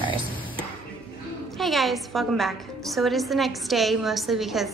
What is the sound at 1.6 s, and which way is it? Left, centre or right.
A woman's voice, centre.